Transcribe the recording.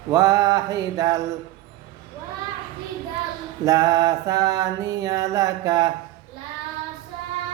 ওয়াহিদাল। লা সানিয়া লাকা।